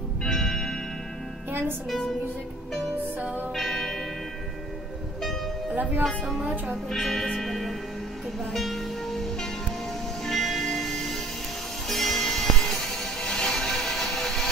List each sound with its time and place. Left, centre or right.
0.2 s music: centre
1.5 s music: right
3.2 s speech: right
3.5 s music: centre
5.8 s speech: right
6.9 s speech: centre
7.3 s music: centre